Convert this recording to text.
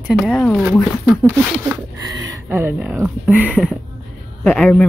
To know. I don't know. But I remember.